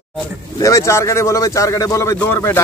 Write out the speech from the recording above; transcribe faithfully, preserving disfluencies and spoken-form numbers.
ले भाई चार गड़े बोलो भाई, चार गड़े बोलो भाई, दो रुपए।